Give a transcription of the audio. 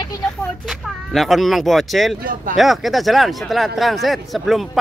Nah, kon memang bocil. Yo, kita jalan setelah transit sebelum.